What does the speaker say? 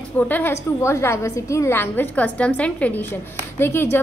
Exporter has to watch diversity in language, customs and tradition. देखिए, जब